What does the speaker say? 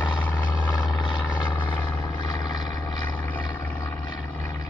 (no speech)